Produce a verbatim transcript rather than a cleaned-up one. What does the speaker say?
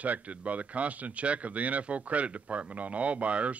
Protected by the constant check of the N F O Credit Department on all buyers.